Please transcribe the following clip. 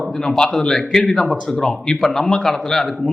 பற்றி நம்ம பார்த்ததில்ல, கேள்வி தான் பட்டிருக்கிறோம். இப்போ நம்ம காலத்தில் அதுக்கு